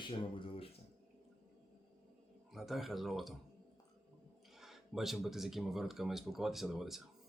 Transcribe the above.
Ще, мабуть, залишиться. Натаха золото. Бачив би ти, з якими виродками спілкуватися доводиться.